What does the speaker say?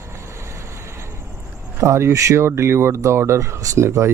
Are you sure delivered the order? उसने कहा।